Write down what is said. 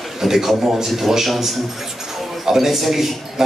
Da bekommen wir unsere Torchancen. Aber letztendlich.